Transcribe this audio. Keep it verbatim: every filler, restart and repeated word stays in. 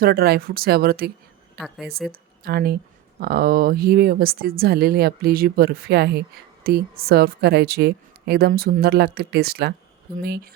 तर ड्रायफ्रूट्स यावरती टाकायचे आहेत आणि ही व्यवस्थित झालेली आपली जी बर्फी आहे ती सर्व करायची आहे. एकदम सुंदर लागते टेस्टला. तुम्ही.